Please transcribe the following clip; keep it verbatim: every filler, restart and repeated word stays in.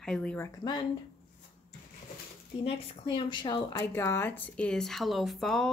Highly recommend. The next clamshell I got is Hello Fall.